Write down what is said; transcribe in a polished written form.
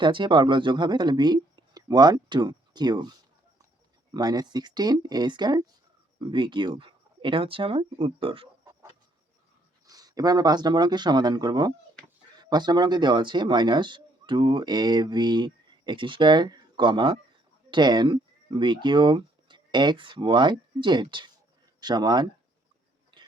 আছে, পাওয়ারগুলো যোগ হবে, তাহলে b 1 2 cube minus 16 a square b cube। এটা হচ্ছে আমার উত্তর। এবার আমরা 5 নম্বর অঙ্কের সমাধান করব। 5 নম্বর অঙ্কে দেওয়া আছে minus two a b x square comma 10 b cube x y z সমান।